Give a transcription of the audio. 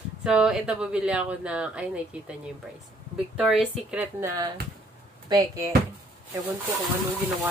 So, ito, bumili ako ng, ay, nakikita niyo yung price. Victoria's Secret na peke. Ewan ko kung anong ginawa.